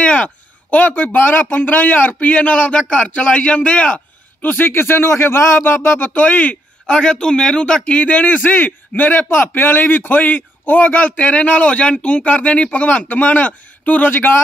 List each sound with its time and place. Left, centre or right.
0.0 s speech: left
4.4 s a man's voice: left
6.9 s a man's voice: centre; by 14.4 s left